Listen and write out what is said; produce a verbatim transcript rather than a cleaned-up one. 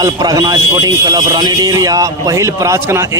Pargana sporting club Ranidih रिया पहिल prize कना।